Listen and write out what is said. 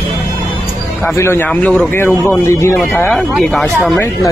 काफी लोग यहाँ हम लोग रुके हैं रूम पर, उन दीदी ने बताया कि एक आश्रम है इतना।